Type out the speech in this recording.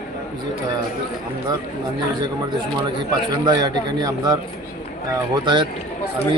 आमदार माननीय विजयकुमार देशमुख हे पाचव्यांदा या ठिकाणी आमदार होत आहेत. आम्ही.